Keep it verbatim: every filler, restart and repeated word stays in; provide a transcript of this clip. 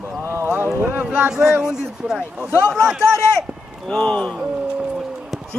Bă, Vlad, bă, unde zburai? Dă Vlad tare! Oh.